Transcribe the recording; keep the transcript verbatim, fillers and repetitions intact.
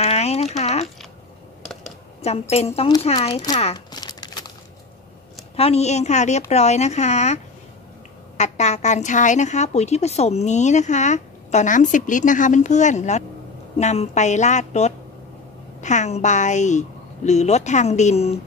นะคะ จำเป็นต้องใช้ค่ะ เท่านี้เองค่ะเรียบร้อยนะคะ อัตราการใช้นะคะ ปุ๋ยที่ผสมนี้นะคะ ต่อน้ำสิบลิตรนะคะเพื่อนๆแล้ว นำไปราดรด ทางใบ หรือรดทางดิน